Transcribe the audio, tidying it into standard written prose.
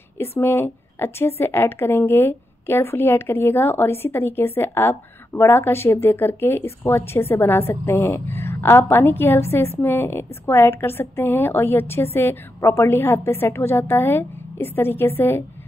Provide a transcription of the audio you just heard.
इसमें अच्छे से ऐड करेंगे, केयरफुली ऐड करिएगा और इसी तरीके से आप वड़ा का शेप दे करके इसको अच्छे से बना सकते हैं। आप पानी की हेल्प से इसमें इसको ऐड कर सकते हैं और ये अच्छे से प्रॉपरली हाथ पे सेट हो जाता है। इस तरीके से।